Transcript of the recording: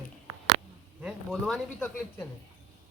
હે, બોલવાની બી તકલીફ છે ને?